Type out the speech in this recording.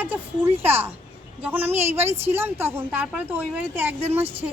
আচ্ছা ফুলটা যখন আমি এই বাড়ি ছিলাম তখন, তারপরে তো ওই বাড়িতে 1-1.5 মাস।